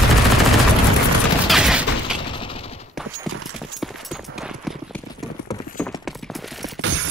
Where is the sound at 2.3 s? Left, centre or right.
Centre.